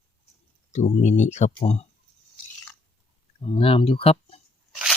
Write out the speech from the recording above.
ตูมมินิครับผม งามอยู่ครับ